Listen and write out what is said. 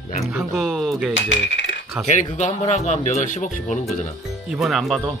한국의 이제 가수. 걔는 그거 한 번 하고 한 몇 월 10억씩 버는 거잖아. 이번에 안 받아.